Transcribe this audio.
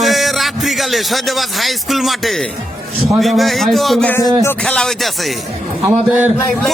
রাত্রিকালে Saidabad high school মাঠে বিবাহিত অবিবাহিত খেলা হইতেছে। আমাদের।